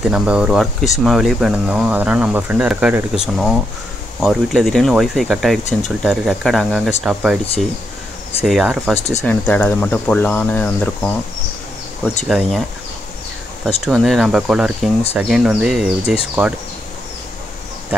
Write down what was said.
இது நம்ம ஒரு ஒர்க் விஷயமா வெளியே போயிருந்தோம். அதனால் நம்ம ஃப்ரெண்டை ரெக்கார்டு எடுக்க சொன்னோம். அவர் வீட்டில் திடீர்னு ஒய்ஃபை கட் ஆகிடுச்சின்னு சொல்லிட்டாரு. ரெக்கார்டு அங்கங்கே ஸ்டாப் ஆகிடுச்சி. சரி, யார் first second third அதை மட்டும் போடலான்னு வந்திருக்கோம், கோச்சிக்காதீங்க. ஃபஸ்ட்டு வந்து நம்ம கோலார் கிங், செகண்ட் வந்து விஜய் ஸ்குவாட்.